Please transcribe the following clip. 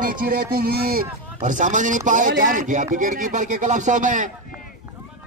नीचे रहती हुई और समझ नहीं पाए, जाने दिया विकेट कीपर के ग्लव्सों में।